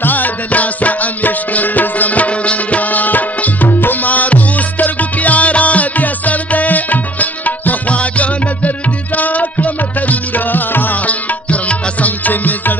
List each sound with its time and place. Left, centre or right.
0.0 s music: left